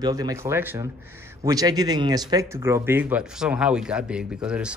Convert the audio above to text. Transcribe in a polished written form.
Building my collection, which I didn't expect to grow big, but somehow it got big because there is